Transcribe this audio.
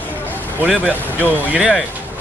कोळी जो एरिया है।